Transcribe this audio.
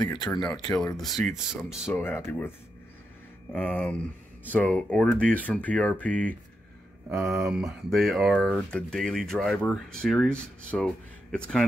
Think it turned out killer. The seats, I'm so happy with. So ordered these from PRP. They are the Daily Driver series. So it's kind